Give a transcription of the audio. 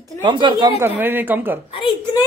कम कर, कम कर, नहीं नहीं, कम कर। अरे इतना।